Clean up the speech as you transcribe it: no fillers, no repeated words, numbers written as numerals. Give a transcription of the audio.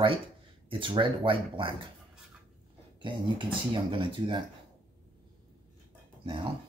Right, it's red, white, black. Okay, and you can see I'm going to do that now.